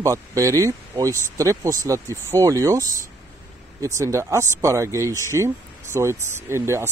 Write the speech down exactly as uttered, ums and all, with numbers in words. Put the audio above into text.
Berry, Eustrephus latifolius. It's in the Asparagaceae, so it's in the